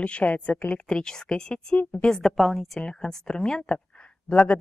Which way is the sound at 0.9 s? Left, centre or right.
Centre.